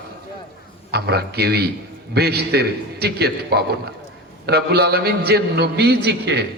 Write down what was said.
আমরা কেউই বেহেশতের টিকিট পাবো না। রাব্বুল আলামিন যে নবীজিকে